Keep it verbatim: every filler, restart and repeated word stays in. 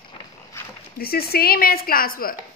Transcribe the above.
This is same as class work.